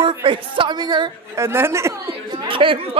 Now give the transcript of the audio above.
We're FaceTiming her, and then it came.